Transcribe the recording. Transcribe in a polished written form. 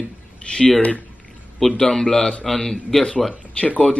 Share it, put it on blast, and guess what? Check out